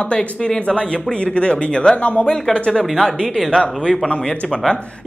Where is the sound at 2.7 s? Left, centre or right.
Centre.